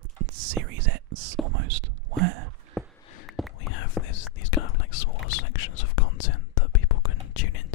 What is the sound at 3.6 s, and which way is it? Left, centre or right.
Whispering, left.